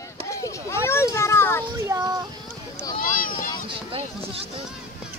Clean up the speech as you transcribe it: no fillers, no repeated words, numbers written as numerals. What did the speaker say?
Засчитают, не засчитают.